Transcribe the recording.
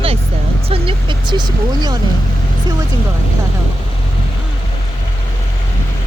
있어요. 1675년에 세워진 것 같아요.